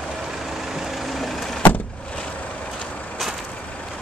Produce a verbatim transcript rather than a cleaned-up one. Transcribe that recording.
(no speech)